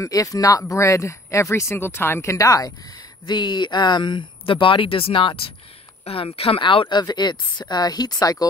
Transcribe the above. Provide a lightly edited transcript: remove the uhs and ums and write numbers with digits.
If not bred every single time, can die. The body does not come out of its heat cycle.